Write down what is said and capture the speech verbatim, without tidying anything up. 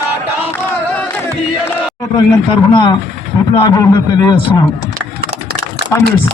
రంగం తరఫున విప్లవాభివందనాలు తెలియజేస్తున్నాం. కామ్రేడ్స్.